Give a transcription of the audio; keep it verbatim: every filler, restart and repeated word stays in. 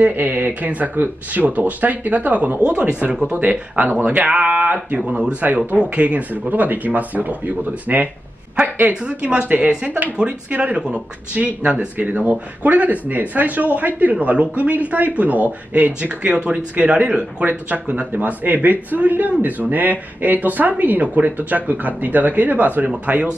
えー、検索仕事をしたいって方は、このオートにすることで、あの、このギャーっていうこのうるさい音を軽減することができますよということですね。はい、えー、続きまして、えー、先端の取り付けられるこの口なんですけれども、これがですね、最初入ってるのがろくミリタイプの、えー、軸形を取り付けられるコレットチャックになってます。えー、別売りなんですよね。えっと、さんミリのコレットチャック買っていただければ、それも対応